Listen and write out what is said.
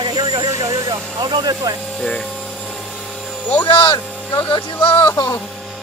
Okay, here we go, here we go, here we go. I'll go this way. Yeah. Oh God! Don't go too low!